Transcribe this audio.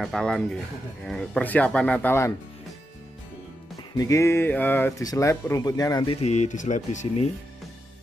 Natalan nggih. Persiapan Natalan. Niki diseleb rumputnya nanti diseleb di sini.